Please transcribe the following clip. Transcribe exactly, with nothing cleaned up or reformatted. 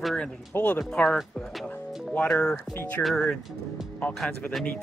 And there's a whole other park, a water feature, and all kinds of other neat